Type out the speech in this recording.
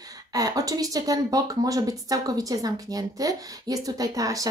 Oczywiście ten bok może być całkowicie zamknięty. Jest tutaj ta